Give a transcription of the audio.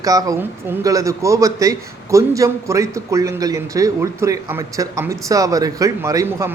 உங்களது கோபத்தை கொஞ்சம் குறைத்துக் கொள்ளுங்கள் என்று உள்துறை அமைச்சர் அமித்ஷா அவர்கள் மறைமுகமாக.